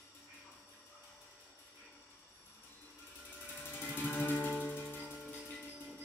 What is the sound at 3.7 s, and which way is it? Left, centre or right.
Music, left.